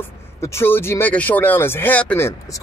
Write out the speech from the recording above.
The Trilogy Mega Showdown is happening. It's